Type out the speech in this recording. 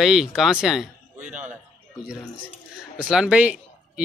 भाई कहाँ से आए? गुजरांवाला से। अरसलान भाई।